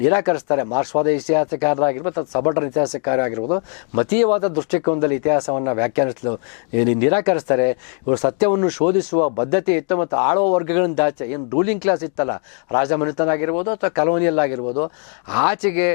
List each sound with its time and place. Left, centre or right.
0.0 s speech: centre